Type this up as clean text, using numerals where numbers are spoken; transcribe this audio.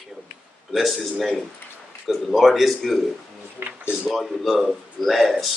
Him. Bless his name. Because the Lord is good. His loyal love lasts.